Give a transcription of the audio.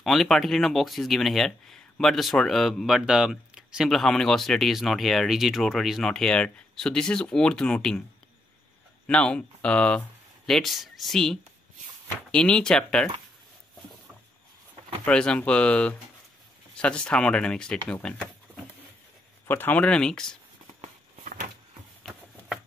Only particle in a box is given here, but the simple harmonic oscillator is not here, rigid rotor is not here. So this is worth noting. Now let's see any chapter, for example, such as thermodynamics. Let me open. For thermodynamics,